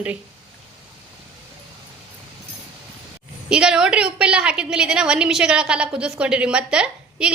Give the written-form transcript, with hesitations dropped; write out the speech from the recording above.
ಈಗ ನೋಡ್ರಿ, ಉಪ್ಪೆಲ್ಲ ಹಾಕಿದ್ಮೇಲೆ ಇದನ್ನ 1 ನಿಮಿಷಗಳ ಕಾಲ ಕುದಿಸ್ಕೊಂಡಿರಿ. ಮತ್ತೆ ಈಗ.